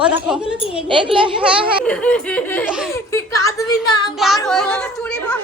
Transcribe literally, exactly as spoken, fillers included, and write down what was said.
ও দেখো এগুলো, হ্যাঁ হ্যাঁ কাঁদবি না। দেখো, এই দেখো চুড়ি।